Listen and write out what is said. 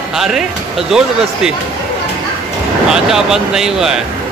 अरे जोर जबरदस्ती। अच्छा बंद नहीं हुआ है।